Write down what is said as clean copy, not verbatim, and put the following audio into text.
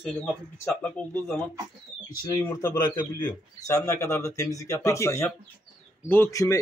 Söyleyeyim, hafif bir çatlak olduğu zaman içine yumurta bırakabiliyor. Sen ne kadar da temizlik yaparsan yap. Bu küme.